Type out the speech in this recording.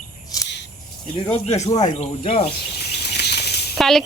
এটি রোদ শুহাইব, বুঝছ? কালি।